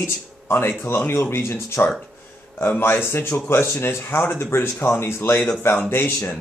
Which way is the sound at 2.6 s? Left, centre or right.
Left.